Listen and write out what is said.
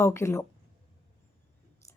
పావు కిలో.